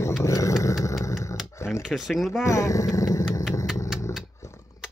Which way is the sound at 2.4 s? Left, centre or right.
Left.